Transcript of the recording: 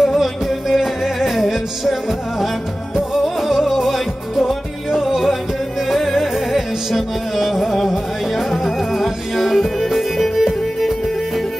Και εσένα, όι, τον ήλιο και εσένα, γιαρ, γιαρ.